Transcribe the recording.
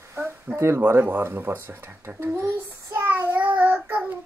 तेल भरै भर्नुपर्छ ठ्याक ठ्याक ठ्याक।